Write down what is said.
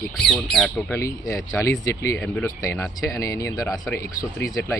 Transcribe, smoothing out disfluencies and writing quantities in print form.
Totally 40 જેટલી ambulance તૈનાત છે અને એની અંદર આશરે 130 જેટલા.